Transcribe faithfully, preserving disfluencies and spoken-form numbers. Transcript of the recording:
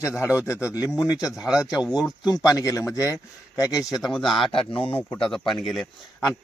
झाडं होते तर लिंबुनीच्या झाडाच्या वरतून पाणी गेले, म्हणजे काही काही शेतामधून आठ आठ नऊ नऊ फुटाचं पाणी गेले आणि.